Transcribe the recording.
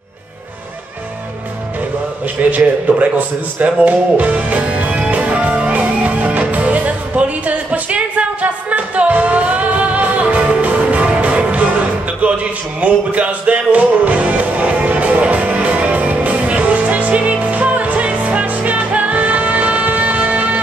Nie ma na świecie dobrego systemu. Jeden polityk poświęcał czas na to, który dogodzić mógłby każdemu. I uszczęśliwić społeczeństwa świata.